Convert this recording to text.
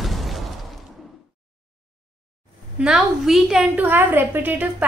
Now we tend to have repetitive